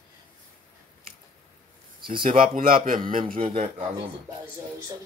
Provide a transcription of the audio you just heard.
Si se pa pou lapè menm sou entènèt la non mwen.